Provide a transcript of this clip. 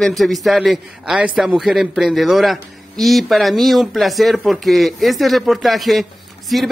De entrevistarle a esta mujer emprendedora y para mí un placer porque este reportaje sirve.